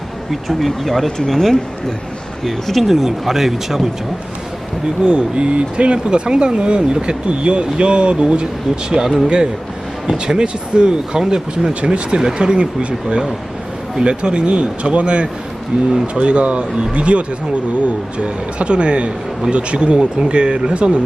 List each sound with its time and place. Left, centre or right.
0.3 s speech: centre
5.0 s speech: right
11.7 s speech: right
12.1 s speech: centre